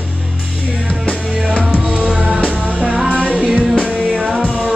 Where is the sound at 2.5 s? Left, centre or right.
Right.